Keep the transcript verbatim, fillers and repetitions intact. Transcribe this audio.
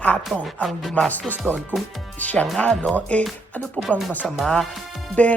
Atong ang gumastos doon, kung siya nga, no, eh ano po bang masama?